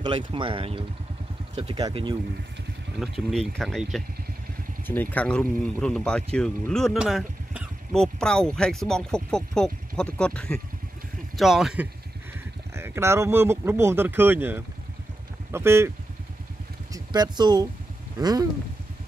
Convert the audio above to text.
កន្លែងថ្មញោមចិត្តចកាកញូងនោះជំនាញខាងអីចេះជំនាញខាងរុំដំបៅជើងលឿនណាស់ណាដូរប្រៅហែកស្បង់ភុកភុកភុកហត់កត់ចងក្តារមើលមុខរបួសមិនឃើញដល់ពេលពេទ្យស៊ូ។